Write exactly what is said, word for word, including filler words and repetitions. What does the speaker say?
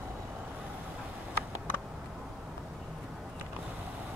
(no speech)